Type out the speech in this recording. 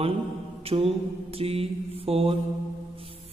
1 2 3 4.